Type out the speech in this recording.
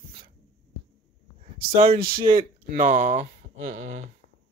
Siren shit? Nah. Uh-uh.